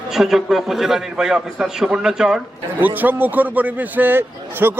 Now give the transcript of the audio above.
সুযোগ্য উপজেলা নির্বাহী অফিসার সুবর্ণচর। উৎসব মুখর পরিবেশে।